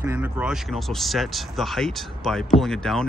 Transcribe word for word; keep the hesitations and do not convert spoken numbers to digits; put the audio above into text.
In the garage, you can also set the height by pulling it down.